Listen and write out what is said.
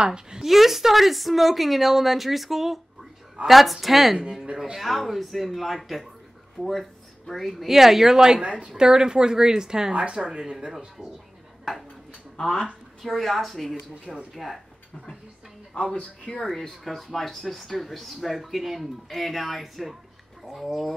You started smoking in elementary school? That's 10. In middle school. I was in like the fourth grade, maybe. Yeah, you're like Elementary. Third and fourth grade is 10. I started in middle school. Huh? Curiosity is what killed the cat. I was curious because my sister was smoking and I said, oh.